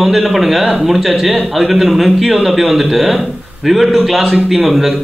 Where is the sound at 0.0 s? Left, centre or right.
Centre.